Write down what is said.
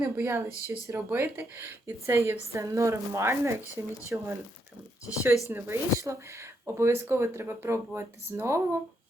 Не боялись щось робити, і це є все нормально, якщо нічого там чи щось не вийшло. Обов'язково треба пробувати знову.